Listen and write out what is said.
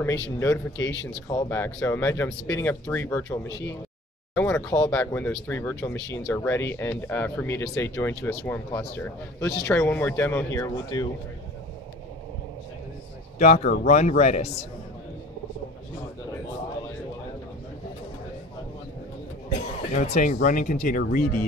Information notifications callback. So imagine I'm spinning up three virtual machines. I want to call back when those three virtual machines are ready and for me to say join to a Swarm cluster. Let's just try one more demo here. We'll do docker run Redis. Now it's saying running containerd.